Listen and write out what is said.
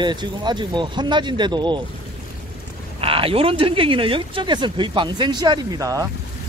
예, 지금 아직 뭐 한낮인데도 요런 전갱이는 여기쪽에서는 거의 방생씨알입니다.